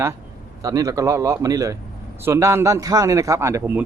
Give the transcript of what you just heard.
นะจากนี้เราก็เลาะเลาะมานี่เลย ส่วนด้านข้างนี่นะครับเดี๋ยวผมหมุน